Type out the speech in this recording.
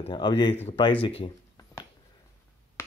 अब ये प्राइस देखिए।